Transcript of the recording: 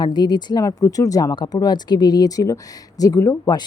দিয়ে দিচ্ছিলাম। আর প্রচুর জামা কাপড়ও আজকে বেরিয়েছিল, যেগুলো ওয়াশ।